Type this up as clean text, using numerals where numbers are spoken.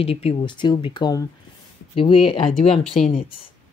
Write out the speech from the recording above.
GDP will still become the way I'm saying it.